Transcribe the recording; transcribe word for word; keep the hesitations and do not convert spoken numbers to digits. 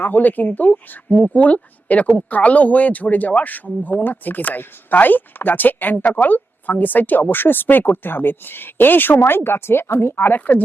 হলে কিন্তু মুকুল এরকম কালো হয়ে ঝরে যাওয়ার সম্ভাবনা থেকে যায়। তাই গাছে অ্যান্টাকল ফাঙ্গিসাইডটি অবশ্যই স্প্রে করতে হবে। এই সময় গাছে আমি আর একটা।